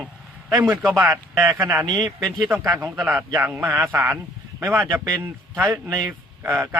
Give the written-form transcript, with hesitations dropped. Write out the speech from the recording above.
ได้10,000กว่าบาท แต่ขณะนี้เป็นที่ต้องการของตลาดอย่างมหาศาล ไม่ว่าจะเป็นใช้ในการ